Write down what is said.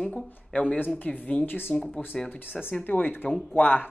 É o mesmo que 25% de 68, que é um quarto.